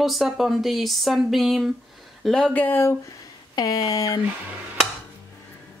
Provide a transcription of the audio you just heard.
Close up on the Sunbeam logo, and